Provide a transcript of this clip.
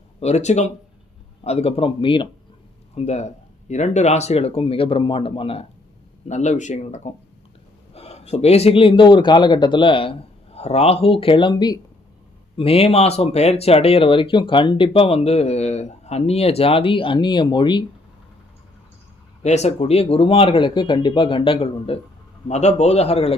விருச்சிகம், அதுக்கப்புறம் மீனம், அந்த இரண்டு ராசிகளுக்கும் மிக பிரம்மாண்டமான நல்ல விஷயங்கள் நடக்கும். ஸோ பேசிக்கலி இந்த ஒரு காலகட்டத்தில் ராகு கிளம்பி மே மாதம் பெயர்ச்சி அடையிற வரைக்கும் கண்டிப்பாக வந்து அந்நிய ஜாதி அந்நிய மொழி பேசக்கூடிய குருமார்களுக்கு கண்டிப்பாக கண்டங்கள் உண்டு. மத போதகர்களுக்கு.